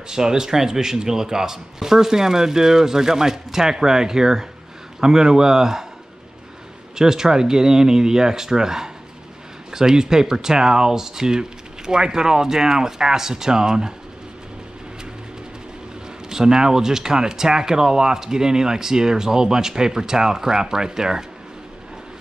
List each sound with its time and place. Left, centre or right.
0.1 s speech: centre
7.0 s speech: centre
16.3 s speech: centre